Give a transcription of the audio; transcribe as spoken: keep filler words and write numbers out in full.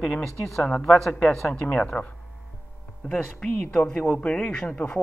Переместиться на двадцать пять сантиметров. The speed of the operation performed.